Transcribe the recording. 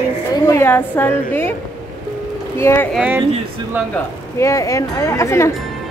Kuya Saldi here in Sri Lanka. Here in, ay, asa na?